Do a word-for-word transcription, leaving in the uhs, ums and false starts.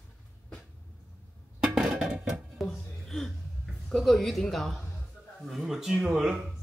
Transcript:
嗰個魚點搞啊？魚咪煎咗佢咯。